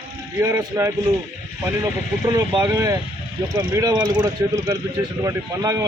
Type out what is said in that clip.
TRS నాయకులు పన్నిన ఒక కుట్రలో భాగమే ఈ యొక్క మీడియా వాళ్ళు కూడా చేతులు కలిపి చేసినటువంటి పన్నాగం.